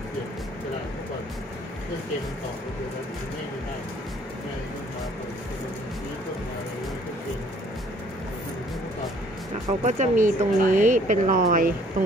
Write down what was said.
แล้วเขาก็จะมีตรงนี้เป็นรอยตรง